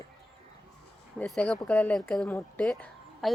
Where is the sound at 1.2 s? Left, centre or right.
Centre.